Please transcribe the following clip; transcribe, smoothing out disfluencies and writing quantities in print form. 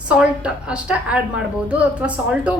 Salt ಅಷ್ಟೇ add ಮಾಡ್ಬೋದು, ಅಥವಾ ಸಾಲ್ಟು.